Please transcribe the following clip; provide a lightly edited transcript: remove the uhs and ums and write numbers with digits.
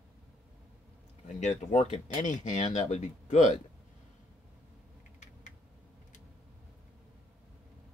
If I can get it to work in any hand, that would be good.